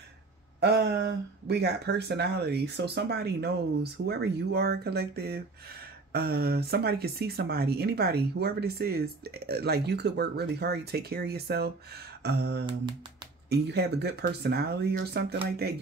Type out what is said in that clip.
We got personality. So somebody knows whoever you are, collective. Somebody could see somebody, anybody, whoever this is, like you could work really hard, you take care of yourself, and you have a good personality or something like that.